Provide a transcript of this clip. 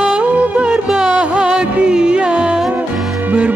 Berbahagia.